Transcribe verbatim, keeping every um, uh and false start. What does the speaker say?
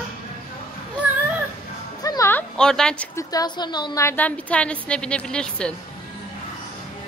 Tamam. Oradan çıktıktan sonra onlardan bir tanesine binebilirsin.